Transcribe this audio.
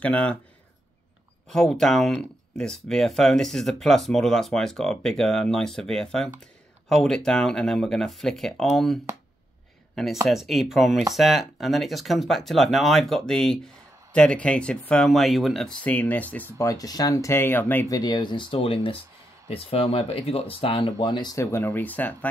Gonna hold down this VFO, and this is the plus model, that's why it's got a bigger, nicer VFO. Hold it down, and then we're gonna flick it on, and it says EEPROM reset, and then it just comes back to life. Now I've got the dedicated firmware. You wouldn't have seen this. This is by Jashanti. I've made videos installing this firmware, but if you've got the standard one, it's still going to reset.